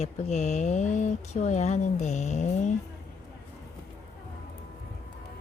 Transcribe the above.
예쁘게 키워야 하는데.